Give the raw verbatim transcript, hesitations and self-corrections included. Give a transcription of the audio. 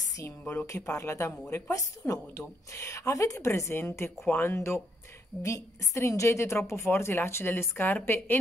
Simbolo che parla d'amore, questo nodo. Avete presente quando vi stringete troppo forte i lacci delle scarpe e